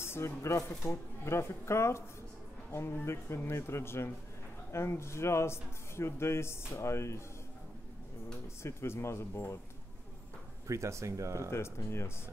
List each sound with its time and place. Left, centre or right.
0.0 s speech: left
8.6 s speech: left
10.7 s speech: right
11.5 s speech: left